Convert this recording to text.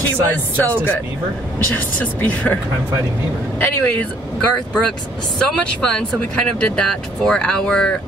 He was so good. Justice Beaver? Justice Beaver. Crime fighting Beaver. Anyways, Garth Brooks, so much fun. So we kind of did that for our